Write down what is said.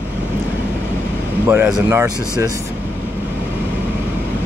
But as a narcissist,